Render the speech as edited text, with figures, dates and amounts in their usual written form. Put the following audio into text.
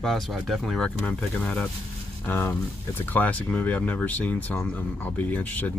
Buy, so I definitely recommend picking that up. It's a classic movie I've never seen, so I'll be interested.